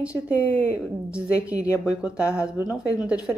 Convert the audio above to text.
Dizer que iria boicotar a Hasbro não fez muita diferença.